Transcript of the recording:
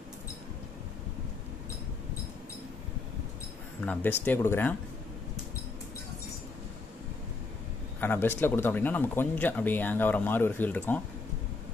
நான் பெஸ்ட்டே கொடுக்குறேன். ஆனால் பெஸ்ட்டில் கொடுத்தோம் அப்படின்னா நமக்கு கொஞ்சம் அப்படி ஹேங் ஆகிற மாதிரி ஒரு ஃபீல் இருக்கும்.